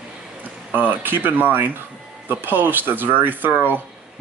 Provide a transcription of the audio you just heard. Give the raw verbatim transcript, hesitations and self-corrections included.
Uh, keep in mind, the post that's very thorough.